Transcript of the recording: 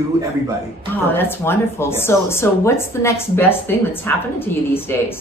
Everybody. Oh, that's wonderful. Yes. So what's the next best thing that's happening to you these days?